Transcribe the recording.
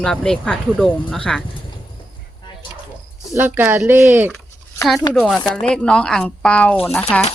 หรับเลขพระธุดงค์นะคะ แล้วก็เลขพระธุดงค์แล้วก็เลขน้องอ่างเปานะคะ